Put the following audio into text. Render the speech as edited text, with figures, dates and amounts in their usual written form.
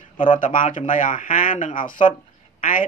រដ្ឋបាលចំណីអាហារនិងឱសថ។